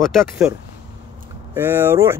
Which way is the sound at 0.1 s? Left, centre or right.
Centre.